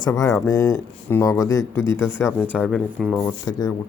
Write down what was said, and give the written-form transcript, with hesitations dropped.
আচ্ছা ভাই, আমি নগদে একটু দিতেছি, আপনি চাইবেন একটু নগদ থেকে।